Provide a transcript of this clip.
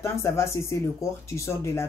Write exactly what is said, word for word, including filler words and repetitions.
Ça va sécher le corps, tu sors de la.